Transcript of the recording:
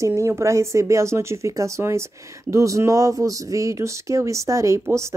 Sininho para receber as notificações dos novos vídeos que eu estarei postando.